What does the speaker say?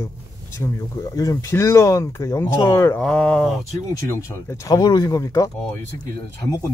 지금 요즘 빌런 그 영철 707 영철. 잡으러 오신 겁니까? 이 새끼 잘못.